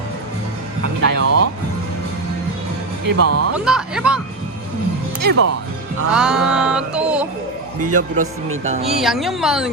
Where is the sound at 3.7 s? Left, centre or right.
Centre.